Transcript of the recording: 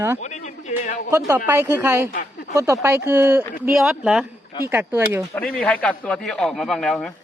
คนต่อไปคือใคร คนต่อไปคือบีออสเหรอ ที่กักตัวอยู่ ตอนนี้มีใครกักตัวที่ออกมาบ้างแล้วฮะ?